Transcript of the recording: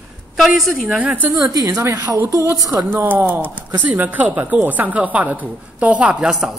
高立氏体呢，现在真正的电影照片好多层哦，可是你们课本跟我上课画的图都画比较少。